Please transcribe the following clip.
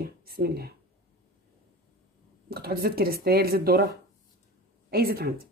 بسم الله. ممكن تحطي زيت كريستال، زيت ذره، اي زيت عندك.